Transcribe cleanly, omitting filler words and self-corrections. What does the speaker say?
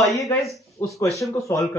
आइए गाइस उस क्वेश्चन को सॉल्व।